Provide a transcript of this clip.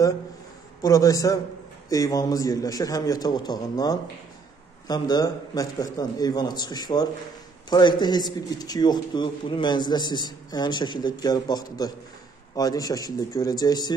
Burada isə eyvanımız yerləşir. Həm yataq otağından, həm də mətbəxdən eyvana çıxış var. Proyektdə heç bir itki yoxdur. Bunu mənzilə siz əyani şəkildə gəlib baxdıqda aydın şəkildə görəcəksiniz.